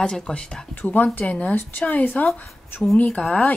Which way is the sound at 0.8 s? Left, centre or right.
Left.